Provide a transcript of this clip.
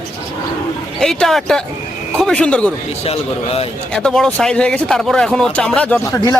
এইটাও একটা খুবই সুন্দর গরু। বিশাল গরু ভাই। এত বড় সাইজ হয়ে গেছে, তারপরে এখন ওর চামড়া যথেষ্ট ঢিলা।